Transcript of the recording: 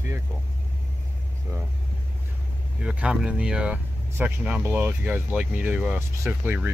Vehicle. So leave a comment in the section down below if you guys would like me to specifically